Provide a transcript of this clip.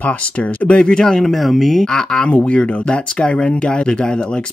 But if you're talking about me, I'm a weirdo. That Skyren guy, the guy that likes